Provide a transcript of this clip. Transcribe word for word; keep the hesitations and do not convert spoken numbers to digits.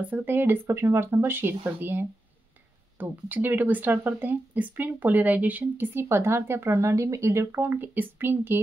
सकते हैं, description box number share कर दिए हैं। तो चलिए वीडियो को स्टार्ट करते हैं। स्पिन पोलराइजेशन किसी पदार्थ या प्रणाली में इलेक्ट्रॉन के स्पिन के।